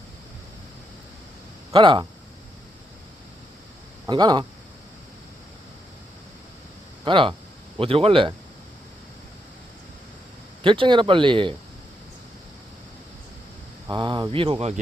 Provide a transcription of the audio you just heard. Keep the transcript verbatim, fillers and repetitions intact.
가라. 안 가나? 가라. 어디로 갈래? 결정해라 빨리. 아, 위로 가기.